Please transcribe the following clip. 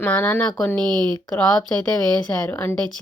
మా నాన్న కొన్ని క్రాప్స్ అయితే వేశారు. అంటే.